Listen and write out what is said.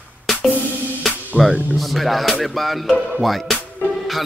Like White.